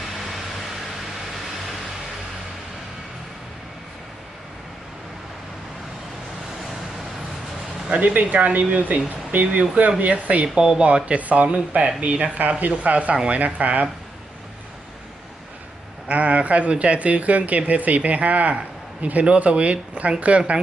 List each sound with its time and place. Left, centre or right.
0.2 s vehicle: centre
8.0 s speech: right
10.4 s speech: centre; by 13.8 s right
16.0 s speech: right